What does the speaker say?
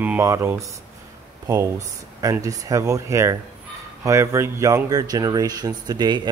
Models pose and disheveled hair. However, younger generations today